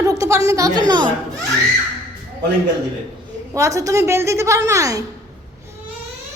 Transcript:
ঢুকতে পারোনি তার জন্য? কলিং বেল দিবে। ও আচ্ছা, তুমি বেল দিতে পারো নাই?